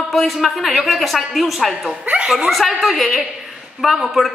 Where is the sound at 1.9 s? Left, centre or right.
Right.